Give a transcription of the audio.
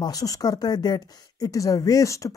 महसूस करता है, that it is a waste।